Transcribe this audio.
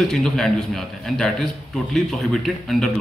Change of land use में आता है and that is totally prohibited under law.